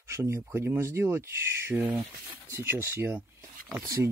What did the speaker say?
Что необходимо сделать? Сейчас я отсоединю.